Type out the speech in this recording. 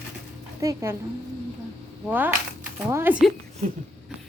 Teka lang. Wa? Wa?